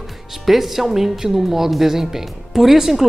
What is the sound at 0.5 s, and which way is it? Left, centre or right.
A woman's voice, centre.